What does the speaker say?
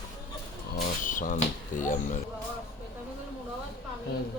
অশান্তি আপনার। হ্যাঁ।